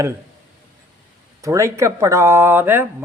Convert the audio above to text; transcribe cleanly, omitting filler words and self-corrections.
துளைக்கப்படாத.